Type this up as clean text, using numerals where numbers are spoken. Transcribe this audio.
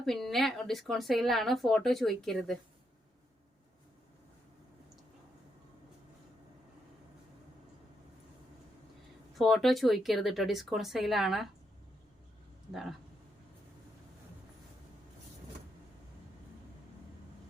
പിന്നെ discount സെയിലാണ്, photo ചോദിക്കരുത്. Photo ചോദിക്കരുത് കേട്ടോ, ഡിസ്കൗണ്ട് സെയിലാണ്. ഇതാണ്.